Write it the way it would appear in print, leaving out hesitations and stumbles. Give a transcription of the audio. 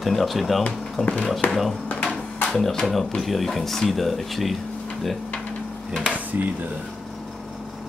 Turn it upside down, come turn it upside down, turn it upside down, put here, you can see the, actually, there, you can see the.